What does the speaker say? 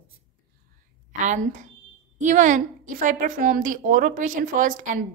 And even if I perform the OR operation first and